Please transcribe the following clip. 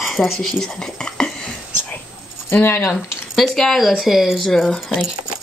That's what she said. Sorry. And then this guy was his, like,